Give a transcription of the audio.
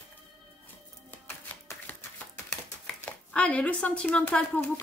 Allez, le sentimental pour vous.